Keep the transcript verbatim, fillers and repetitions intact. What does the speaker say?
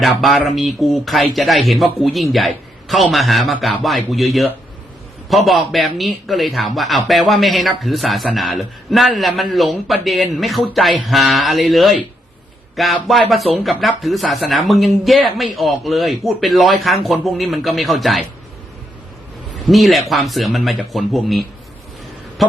ดับบารมีกูใครจะได้เห็นว่ากูยิ่งใหญ่ เข้ามาหามากราบไหว้กูเยอะๆ พอบอกแบบนี้ก็เลยถามว่าอ้าวแปลว่าไม่ให้นับถือศาสนาเหรอนั่นแหละมันหลงประเด็นไม่เข้าใจหาอะไรเลย กราบไหว้พระสงฆ์กับนับถือศาสนามึงยังแยกไม่ออกเลย พูดเป็นร้อยครั้งคนพวกนี้มันก็ไม่เข้าใจ นี่แหละความเสื่อมมันมาจากคนพวกนี้